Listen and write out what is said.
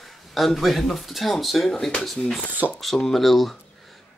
And we're heading off to town soon. I need to put some socks on my little